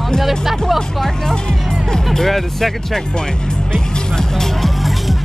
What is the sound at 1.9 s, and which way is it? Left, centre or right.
Speech, centre.